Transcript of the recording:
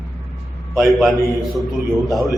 Pipe आणि संतूर घेऊन धावले.